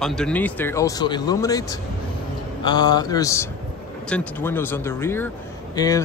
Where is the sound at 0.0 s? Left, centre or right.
Centre.